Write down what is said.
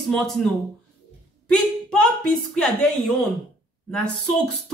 Small thing o. Paul P Square dey im own na so.